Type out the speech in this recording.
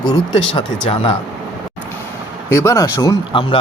গুরুত্বের সাথে জানা। এবার আসুন আমরা।